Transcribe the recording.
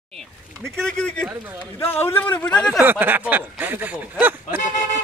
നിക്ക് നിക്ക് നിക്ക്, ഇതാവില്ല മോനെ, വിടണ്ട. പതുക്കെ പോകും, പതുക്കെ പോകും, പതുക്കെ പോകും.